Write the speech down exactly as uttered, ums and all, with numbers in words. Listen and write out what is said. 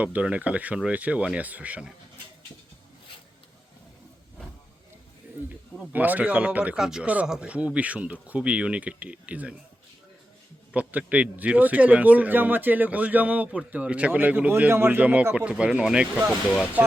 সব ধরনের কালেকশন রয়েছে ওয়ান ইয়ার্স ফ্যাশনে। এই যে পুরো body all master কালারটা দেখুন ওভার কাজ করা হবে। খুবই সুন্দর, খুবই ইউনিক একটি ডিজাইন। প্রত্যেকটাই জিরো কেউ চাইলে সিকোয়েন্স। গোল জামা চাইলে গোল জামাও পরতে পারবে। অনেকে ইচ্ছা করলে এগুলো দিয়ে গোল জামার জন্য গোল জামাও কাপড় করতে পারেন, অনেক কাপড় দেওয়া আছে।